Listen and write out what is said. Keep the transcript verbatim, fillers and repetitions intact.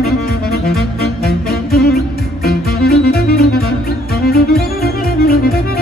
(no speech)